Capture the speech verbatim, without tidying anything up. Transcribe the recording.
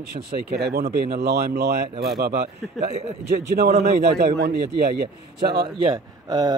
Seeker. Yeah. They want to be in the limelight. Blah, blah, blah. Do, do you know what I mean? They don't want the, yeah, yeah. So uh, yeah. Uh,